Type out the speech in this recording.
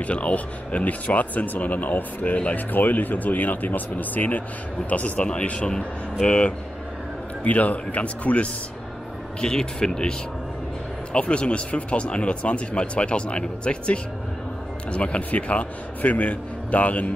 Dann auch nicht schwarz sind, sondern dann auch leicht gräulich und so, je nachdem was für eine Szene. Und das ist dann eigentlich schon wieder ein ganz cooles Gerät, finde ich. Auflösung ist 5120 mal 2160. Also man kann 4K-Filme darin